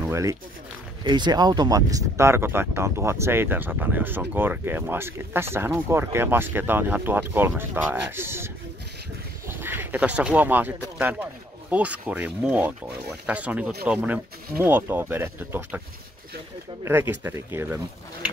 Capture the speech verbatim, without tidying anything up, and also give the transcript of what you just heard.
Eli ei se automaattisesti tarkoita, että on tuhatseitsemänsataa, jos on korkea maski. Tässähän on korkea maski, tämä on ihan tuhatkolmesataa S. Ja tässä huomaa sitten tämän puskurin muotoilu. Että tässä on niinku tuommoinen muoto vedetty tuosta rekisterikilven.